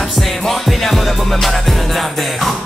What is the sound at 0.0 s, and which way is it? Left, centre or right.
Music, centre.